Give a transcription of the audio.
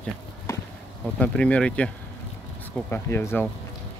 Вот, например, эти, сколько я взял?